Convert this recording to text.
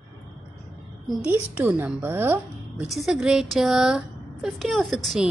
In these two numbers, which is a greater, 15 or 16?